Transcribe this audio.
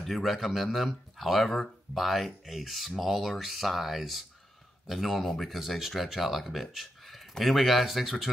I do recommend them. However, buy a smaller size than normal because they stretch out like a bitch. Anyway, guys, thanks for tuning